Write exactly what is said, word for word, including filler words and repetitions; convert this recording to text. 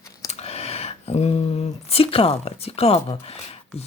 Цікаво, цікаво.